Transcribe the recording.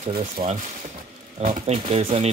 to this one. I don't think there's any